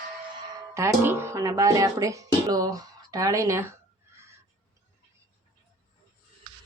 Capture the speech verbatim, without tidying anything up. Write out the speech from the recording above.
ઢાંકી અને બારે આપણે ઢાળીને.